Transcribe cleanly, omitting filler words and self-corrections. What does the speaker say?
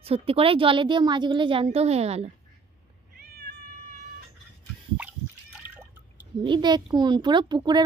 সত্যি করে জলে দিয়ে মাছগুলো জ্যান্ত হয়ে গেল। এই দেখুন পুরো পুকুরের।